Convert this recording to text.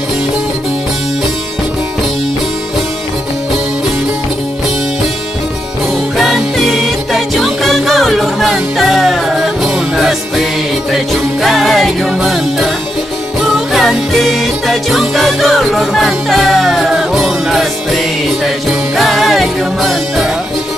Uj antita chunka colormanta, munaspita chunka ayllumanta. Uj antita chunka colormanta, munaspita chunka ayllumanta.